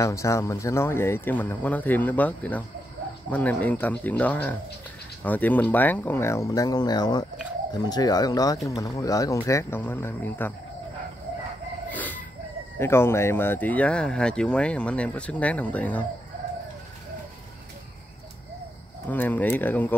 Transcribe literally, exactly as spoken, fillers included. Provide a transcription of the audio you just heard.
Làm sao mình sẽ nói vậy chứ mình không có nói thêm nói bớt gì đâu. Mấy anh em yên tâm chuyện đó ha. Còn chuyện mình bán con nào, mình đăng con nào á thì mình sẽ gửi con đó chứ mình không có gửi con khác đâu, mấy anh em yên tâm. Cái con này mà chỉ giá hai triệu mấy mà anh em có xứng đáng đồng tiền không? Mấy anh em nghĩ coi con.